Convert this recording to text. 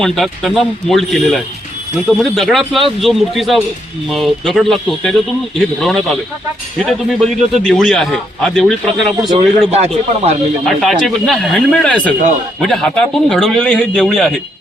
म्हणतात, त्यांना मोल्ड केलेला आहे. नंतर म्हणजे दगडातला जो मूर्तीचा दगड लागतो त्याच्यातून हे घडवण्यात आलंय. इथे तुम्ही बघितलं तर देवळी आहे. हा देवळी प्रकार आपण सगळीकडे बघतो. टाचे पण मारलेले. हा टाचे पण ना, हँडमेड आहे सगळं, म्हणजे हातातून घडवलेले हे देवळी आहे.